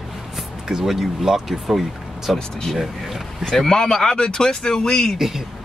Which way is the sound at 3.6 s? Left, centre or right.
Left.